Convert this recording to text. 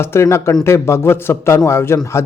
શાસ્ત્રીના કંઠે ભાગવત સપ્તાહનું આયોજન હાથ.